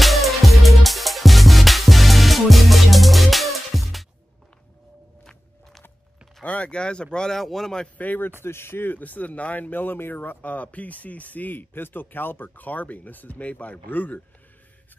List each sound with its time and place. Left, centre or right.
0.0 s music: centre
6.4 s speech: left
8.0 s speech: left
8.4 s speech: left